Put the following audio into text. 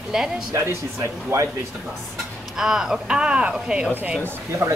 Radish? Radish is like white vegetables. Ah, okay. You have.